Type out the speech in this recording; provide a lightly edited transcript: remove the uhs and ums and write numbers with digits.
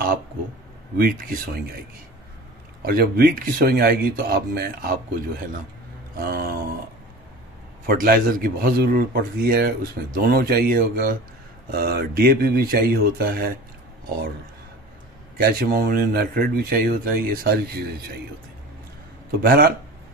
आपको वीट की सोइंग आएगी। और जब वीट की सोइंग आएगी तो आप में आपको जो है ना फर्टिलाइज़र की बहुत ज़रूरत पड़ती है। उसमें दोनों चाहिए होगा, डीएपी भी चाहिए होता है और calcium ammonium nitrate भी चाहिए होता है, ये सारी चीज़ें चाहिए होती हैं। तो बहरहाल।